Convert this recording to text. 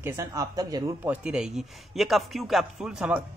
आप तक जरूर पहुंचती रहेगी। ये कफ क्यू कैप्सूल।